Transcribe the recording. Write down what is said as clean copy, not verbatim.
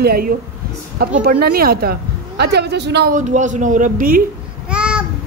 ले आई हो, आपको पढ़ना नहीं आता। अच्छा अच्छा सुनाओ, वो दुआ सुनाओ। रब्बी।